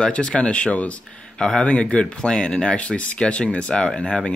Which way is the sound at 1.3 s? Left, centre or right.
Centre.